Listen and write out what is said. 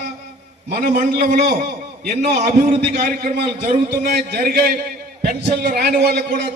మన మండలంలో ఎన్నో అభివృద్ధి కార్యక్రమాలు జరుగుతున్నాయి, జరిగాయి. పెన్షన్లు రాని వాళ్ళకు కూడా.